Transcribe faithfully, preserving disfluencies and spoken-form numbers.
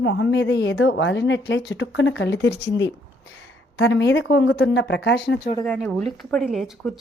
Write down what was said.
మొహం మీద ఏదో వాలినట్లయి చుటుక్కున కళ్ళు తెరిచింది. తన మీద కొంగుతున్న ప్రకాష్ను చూడగానే ఉలిక్కిపడి లేచి కూర్చు.